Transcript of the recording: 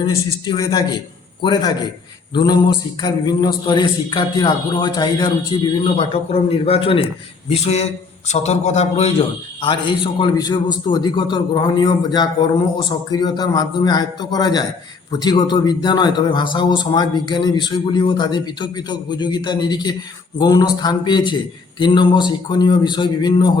সৃষ্টি হয়ে থাকে, করে থাকে। 2 নম্বর, শিক্ষার বিভিন্ন স্তরে শিক্ষার্থীর আগ্রহ, চাহিদা, রুচি বিভিন্ন পাঠ্যক্রম নির্বাচনের বিষয়ে সতর্কতা প্রয়োজন। আর এই সকল বিষয়বস্তু অধিকতর গ্রহণীয় যা কর্ম ও সক্রিয়তার মাধ্যমে আয়ত্ত করা যায়। পুঁথিগত বিদ্যা নয়, তবে ভাষা ও সমাজ বিজ্ঞানের বিষয়গুলিও তাদের পৃথক পৃথক উপযোগিতার নিরিখে গৌণ স্থান পেয়েছে। 3 নম্বর, শিক্ষণীয় বিষয় বিভিন্ন।